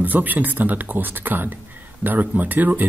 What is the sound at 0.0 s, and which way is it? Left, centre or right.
A man's voice, right.